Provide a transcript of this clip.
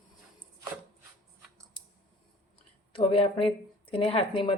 તો હવે આપણે તેને હાથની મદદ.